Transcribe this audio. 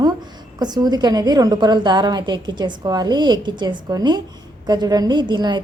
ఒక సూదికి అనేది 2 పొరల దారం అయితే ఎక్కించేసుకోవాలి. ఎక్కించేసుకొని ఇక్కడ చూడండి, దీనిలో.